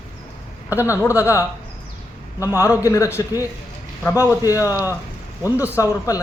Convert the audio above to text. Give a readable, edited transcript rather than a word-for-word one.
ಅದನ್ನು ನೋಡಿದಾಗ ನಮ್ಮ ಆರೋಗ್ಯ ನಿರೀಕ್ಷಕಿ ಪ್ರಭಾವತಿಯ 1,000 ರೂಪಾಯಿ.